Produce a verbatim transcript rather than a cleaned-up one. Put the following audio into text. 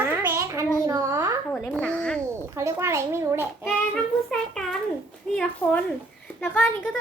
เป็นอันนี้เนาะ สมุดเล่มหนา นี่เขาเรียกว่าอะไรไม่รู้แหละ แกทำพูดแทรกกันนี่ละคน แล้วก็อันนี้ก็จะ